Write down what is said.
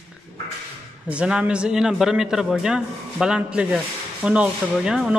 Zinamizni eni 1 metr bo'lgan, balandligi 16 bo'lgan.